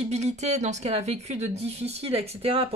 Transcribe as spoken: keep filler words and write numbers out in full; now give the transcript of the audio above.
Dans ce qu'elle a vécu de difficile, et cetera.